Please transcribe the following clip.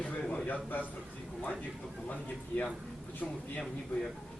Ну, я тестер в цій команді, тобто в мене є PM. Причому PM ніби як.